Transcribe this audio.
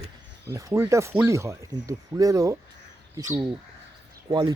মানে ফুলটা ফুলই হয়, কিন্তু ফুলেরও কিছু কোয়ালিটি।